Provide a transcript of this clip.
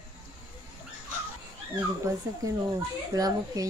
Lo que pasa es que no esperamos que.